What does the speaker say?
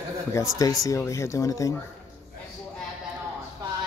We got Stacy over here doing the thing. And we'll add that on. 5.